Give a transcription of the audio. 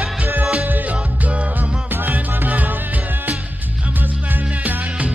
Hey, I must find it. I must find it.